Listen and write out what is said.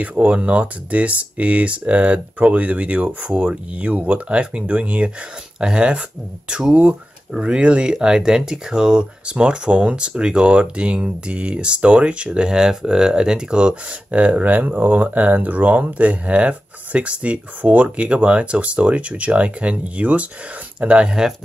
Or not, this is probably the video for you. What I've been doing here, I have two really identical smartphones regarding the storage. They have identical RAM and ROM. They have 64 gigabytes of storage, which I can use, and I have